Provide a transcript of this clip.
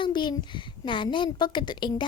รื่องบินหนาแน่นป้องกันตนเองได้